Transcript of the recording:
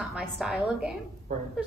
Not my style of game. Right. There's